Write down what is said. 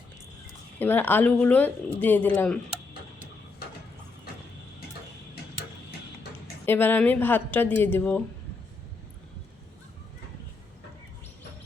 এবার আলুগুলো দিয়ে দিলাম। এবার আমি ভাতটা দিয়ে দেব।